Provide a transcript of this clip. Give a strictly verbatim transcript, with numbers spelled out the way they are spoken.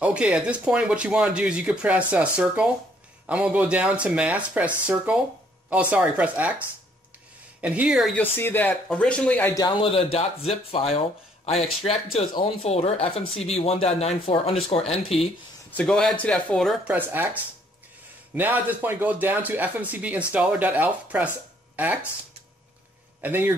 Okay, at this point, what you want to do is you could press uh, circle. I'm gonna go down to mask, press circle. Oh, sorry, press X. And here you'll see that originally I downloaded a dot zip file. I extracted to its own folder, F M C B one point nine four underscore N P. So go ahead to that folder, press X. Now at this point, go down to F M C B installer dot elf, press X, and then you're